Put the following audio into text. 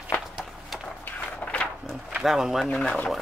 That one wasn't and that one wasn't.